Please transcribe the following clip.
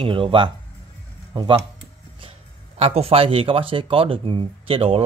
Hiệu độ vào, vân vân. Accuphase thì các bác sẽ có được chế độ.